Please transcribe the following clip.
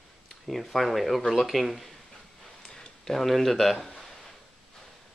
And finally overlooking down into the